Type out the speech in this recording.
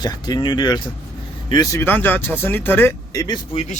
자, 뒷유리 열선 USB 단자, 차선 이탈에 ABS VDC.